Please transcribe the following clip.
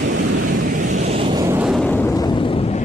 (no speech)